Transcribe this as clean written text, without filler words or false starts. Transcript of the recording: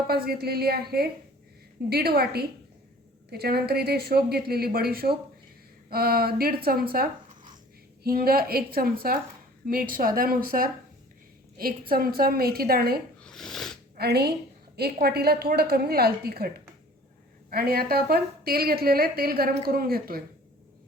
जवळपास घेतलेली आहे 1.5 वाटी. त्याच्यानंतर इथे शोप घेतलेली, बडीशोप 1.5 चमचा, हिंग 1 चमचा, मीठ स्वादानुसार, 1 चमचा मेथीदाणे आणि 1 वाटीला थोडं कमी लाल तिखट. आणि आता आपण तेल घेतलेलं आहे, तेल गरम करून घेतोय.